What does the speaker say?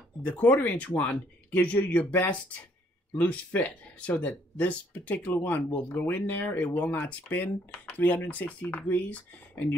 The 1/4 inch one gives you your best loose fit, so that this particular one will go in there. It will not spin 360 degrees, and